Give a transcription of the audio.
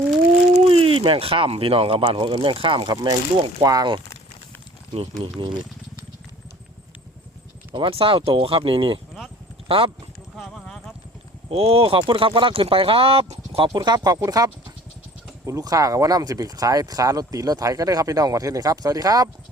ยแมงข้ามพี่น้องครับบ้านผมเอิ้นแมงข้ามครับแมงด้วงกวาง นี่นี่นี่นี่ ประมาณ20โตครับนี่นี่ ครับ ลูกค้ามาหาครับ โอ้ขอบคุณครับกำลังขึ้นไปครับ ขอบคุณครับขอบคุณครับ คุณลูกค้ากับว่าน้ำสิไปขายขารถตีรถไถก็ได้ครับพี่น้องประเทศนี้ครับสวัสดีครับ